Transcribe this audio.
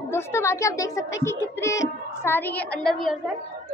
दोस्तों बाकी आप देख सकते हैं कि कितने सारे ये अंडरवियर्स हैं।